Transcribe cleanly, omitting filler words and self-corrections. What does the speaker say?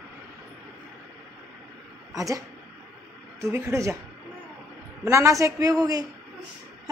आजा, तू भी खड़े हो जा। बनाना शेक पियोगे?